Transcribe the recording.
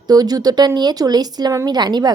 তো জুতোটা নিয়ে চলে এসেছিলাম আমি রানীবাগান।